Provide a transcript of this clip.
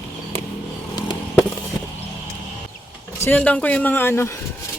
Sinundan ko yung mga ano,